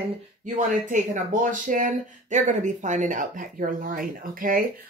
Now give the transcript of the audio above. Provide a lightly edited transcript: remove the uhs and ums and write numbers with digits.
You want to take an abortion, they're going to be finding out that you're lying, okay?